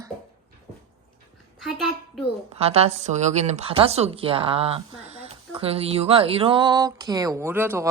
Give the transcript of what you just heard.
바닷속. 바닷속. 여기는 바닷속이야. 바닷속. 그래서 이유가 이렇게 오려져.